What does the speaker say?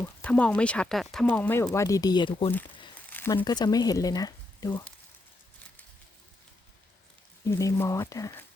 ถ้ามองไม่ชัดอะถ้ามองไม่แบบว่าดีๆอะทุกคน มันก็จะไม่เห็นเลยนะ ดู อยู่ในมอสอะ